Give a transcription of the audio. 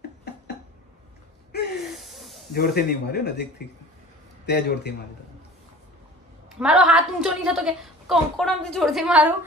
જોરથી નહીં માર્યું, નજીકથી. તે જોરથી માર્યું. મારો હાથ ઊંચો નહીં થતો કે કંકોડામાંથી જોરથી મારો.